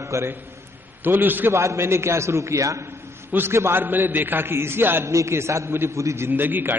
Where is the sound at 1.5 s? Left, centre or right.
Right.